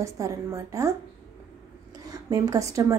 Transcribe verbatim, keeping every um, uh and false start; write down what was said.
చేస్తారనమాట. మేము కస్టమర్.